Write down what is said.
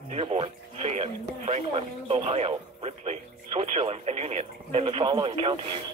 Dearborn, Fayette, Franklin, Ohio, Ripley, Switzerland, and Union, and the following counties.